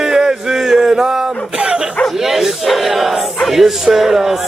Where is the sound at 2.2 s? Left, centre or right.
Centre.